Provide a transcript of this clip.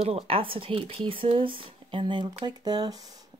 Little acetate pieces, and they look like this.